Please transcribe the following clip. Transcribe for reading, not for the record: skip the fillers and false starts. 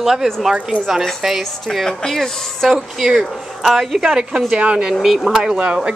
Love his markings on his face too. He is so cute. You got to come down and meet Milo.